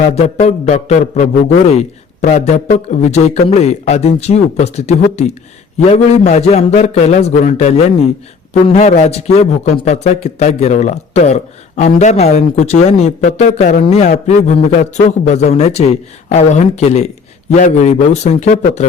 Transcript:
प्राध्यापक डॉक्टर प्रभू गोरे, प्राध्यापक विजय कमळे आदींची उपस्थिती होती. यावेळी माजी आमदार कैलास गोरंट्याल यांनी पुन्हा राजकीय भूकंपाचा कित्ता गिरवला, तर आमदार नारायण कुचे यांनी पत्रकारांनी आपली भूमिका चोख बजावण्याचे आवाहन केले. यावेळी बहुसंख्य पत्रकार.